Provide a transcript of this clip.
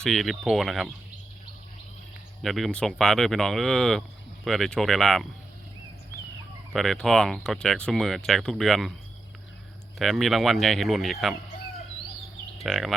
ซีลิโพนะครับ อย่าลืมส่งฟ้าเด้อพี่น้องเด้อเพื่อได้โชคได้ลาภ เพื่อได้ทองเขาแจกซุมือแจกทุกเดือน แถมมีรางวัลใหญ่ให้รุ่นอีกครับ แจก